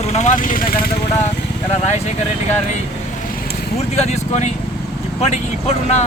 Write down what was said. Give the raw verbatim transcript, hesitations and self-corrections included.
రుణమాఫీ చేసిన ఘనత కూడా ఇలా రాజశేఖర రెడ్డి గారిని స్ఫూర్తిగా తీసుకొని ఇప్పటికి ఇప్పుడున్న.